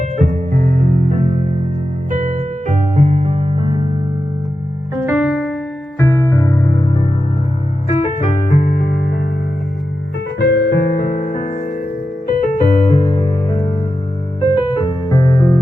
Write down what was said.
(no speech)